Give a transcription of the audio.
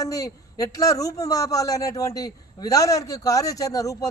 ఎట్లా రూపుమాపాలి అనేటువంటి విధానానికి కార్యాచరణ.